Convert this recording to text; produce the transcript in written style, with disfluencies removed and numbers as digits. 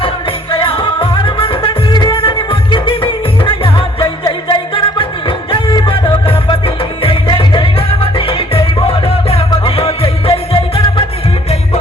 కరుణించయా. భారమంత నీదేనని మొక్కితిమి నిన్నయా. జై జై జై గణపతి, జై బలో గణపతి. జై జై జై గణపతి, జై బోలో గణపతి. జై జై జై గణపతి, జై.